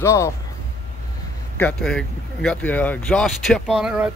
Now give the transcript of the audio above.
Off. Got the exhaust tip on it right